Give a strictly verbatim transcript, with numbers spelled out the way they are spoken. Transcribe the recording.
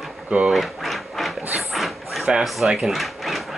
Go as fast as I can.